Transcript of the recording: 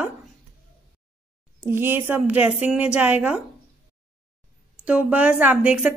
ये सब ड्रेसिंग में जाएगा। तो बस आप देख सकते।